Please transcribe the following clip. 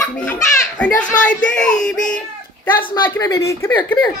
And that's my baby. That's my, come here, baby. Come here, come here.